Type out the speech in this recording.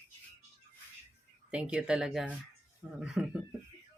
Thank you talaga.